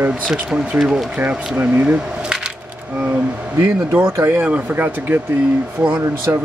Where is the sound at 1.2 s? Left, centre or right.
Right.